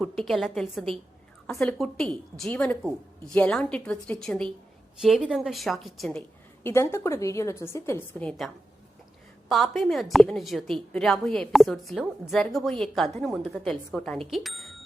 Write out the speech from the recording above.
కుట్టికి ఎలా తెలిసింది? అసలు కుట్టి జీవనకు ఎలాంటి ట్విస్ట్ ఇచ్చింది? ఏ విధంగా షాక్ ఇచ్చింది? ఇదంతా కూడా వీడియోలో చూసి తెలుసుకునేద్దాం. పాపే మా జీవన జ్యోతి రాబోయే ఎపిసోడ్స్లో జరగబోయే కథను ముందుగా తెలుసుకోవటానికి.